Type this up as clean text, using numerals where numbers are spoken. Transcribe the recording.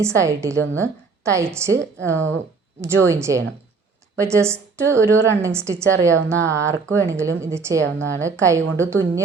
സൈഡിലൊന്ന് തയ്ച്ച് ജോയിൻ ചെയ്യണം. അപ്പോൾ ജസ്റ്റ് ഒരു റണ്ണിങ് സ്റ്റിച്ച് അറിയാവുന്ന ആർക്ക് വേണമെങ്കിലും ഇത് ചെയ്യാവുന്നതാണ്. കൈ കൊണ്ട് തുന്നി.